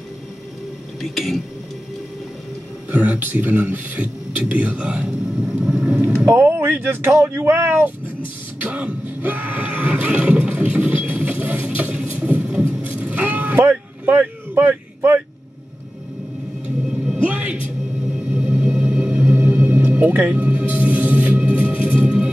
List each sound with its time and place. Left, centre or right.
1.0 s speech: centre
2.9 s speech: right
5.7 s a sound: centre
6.2 s speech: right
8.5 s a sound: centre
16.8 s vehicle: centre
17.2 s music: centre